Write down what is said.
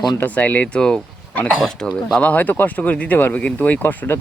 ফোনটা চাইলেই তো অনেক কষ্ট হবে। বাবা হয়তো কষ্ট করে দিতে পারবে, কিন্তু ওই কষ্টটা।